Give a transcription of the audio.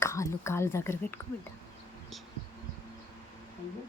కాళ్ళు దగ్గర పెట్టుకో బిడ్డ. అయ్యో.